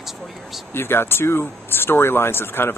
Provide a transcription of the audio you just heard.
Next 4 years. You've got two storylines that have kind of